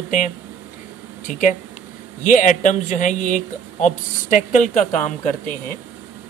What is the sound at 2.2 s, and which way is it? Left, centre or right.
Speech, left.